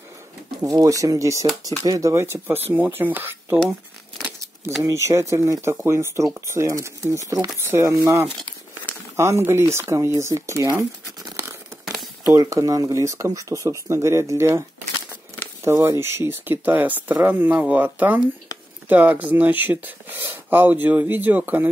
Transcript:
80. Теперь давайте посмотрим, что в замечательной такой инструкции. Инструкция на английском языке. Только на английском, что, собственно говоря, для товарищей из Китая странновато. Так, значит, аудио, видео,